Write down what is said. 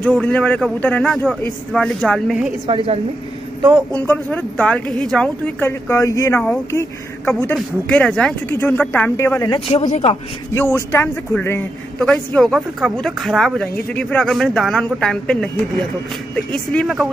जो उड़ने वाले कबूतर है ना, जो इस वाले जाल में है, इस वाले जाल में, तो उनको मैं सोच डाल के ही जाऊँ, तो कल ये ना हो कि कबूतर भूखे रह जाएं, क्योंकि जो उनका टाइम टेबल है ना 6 बजे का, ये उस टाइम से खुल रहे हैं। तो गाइस ये होगा फिर कबूतर ख़राब हो जाएंगे, क्योंकि फिर अगर मैंने दाना उनको टाइम पे नहीं दिया तो इसलिए मैं कबूतर।